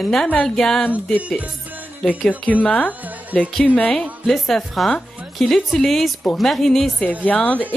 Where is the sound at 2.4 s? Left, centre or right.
Left.